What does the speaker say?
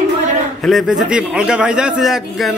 ହେଲେ ଏବେ ଯଦି ଅଲଗା ଭାଇ ଯା ସେ।